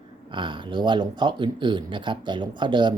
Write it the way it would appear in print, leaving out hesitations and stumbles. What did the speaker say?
หรือว่าหลวงพ่ออื่นๆนะครับ แต่หลวงพ่อเดิม